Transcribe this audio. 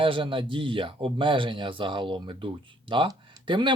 Обмежена дія, обмеження загалом ідуть. Да? Тим не